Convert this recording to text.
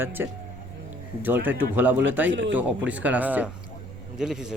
যাচ্ছে। জলটা একটু ঘোলা বলে তাই একটু অপরিষ্কার আসছে। জেলিফিশ।